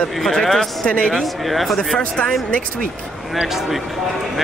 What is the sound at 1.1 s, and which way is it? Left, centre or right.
Speech, centre.